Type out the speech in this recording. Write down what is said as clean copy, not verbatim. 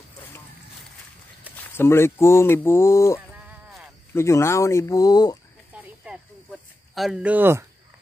Assalamualaikum, Ibu. Nuju naon, Ibu? Cari rumput. Aduh.